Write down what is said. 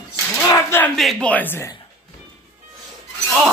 Slap them big boys in. Oh.